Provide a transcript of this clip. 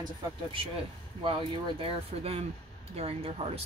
Of fucked up shit while you were there for them during their hardest.